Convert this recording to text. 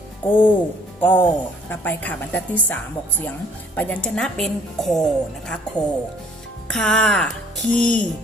โกกอต่อไปค่ะบรรทัดที่ 3บอกเสียงพยัญชนะเป็นคอนะคะคอ คาคี